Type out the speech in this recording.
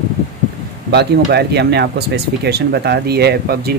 बाकी मोबाइल की हमने आपको स्पेसिफिकेशन बता दी है। PUBG।